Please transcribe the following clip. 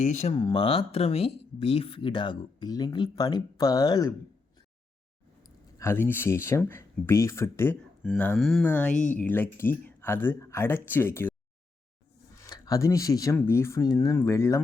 ശേഷം മാത്രമേ ബീഫ് ഇടാകൂ, ഇല്ലെങ്കിൽ പണി പാളും. അതിനുശേഷം ബീഫിട്ട് നന്നായി ഇളക്കി അത് അടച്ചു വയ്ക്കുക. അതിനുശേഷം ബീഫിൽ നിന്നും വെള്ളം.